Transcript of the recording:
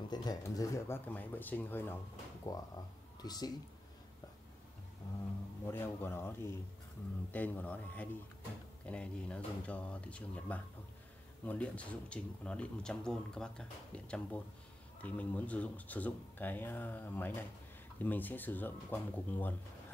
Tiện thể em giới thiệu bác cái máy vệ sinh hơi nóng của Thụy Sĩ. Model của nó thì tên của nó là Hedi. Cái này thì nó dùng cho thị trường Nhật Bản thôi. Nguồn điện sử dụng chính của nó điện 100V các bác ạ, điện 100V. Thì mình muốn sử dụng cái máy này thì mình sẽ sử dụng qua một cục nguồn.